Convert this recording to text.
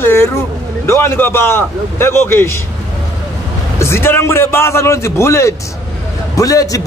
Manheru ndowanikwa paEcoCash. Zita rangu rebasa rinonzi Bullet. Bullet.